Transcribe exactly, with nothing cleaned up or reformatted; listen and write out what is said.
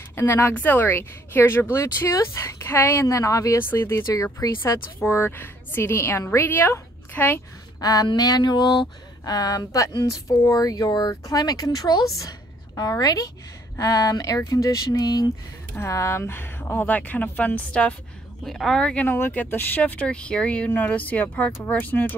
And then auxiliary. Here's your Bluetooth, okay, and then obviously these are your presets for C D and radio, okay. Um, manual um, buttons for your climate controls, alrighty. Um, air conditioning, um, all that kind of fun stuff. We are gonna look at the shifter here. You notice you have park, reverse, neutral,